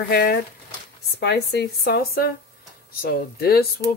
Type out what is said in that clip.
Had spicy salsa. So this will